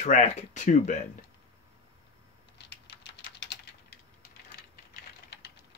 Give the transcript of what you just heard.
Track 2 bend.